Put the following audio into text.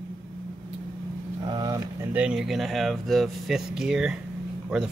And then you're going to have the fifth gear, or the